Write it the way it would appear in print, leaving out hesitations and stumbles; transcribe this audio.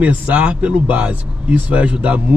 Começar pelo básico. Isso vai ajudar muito.